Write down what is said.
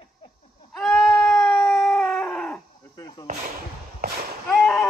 Ah! It finished on.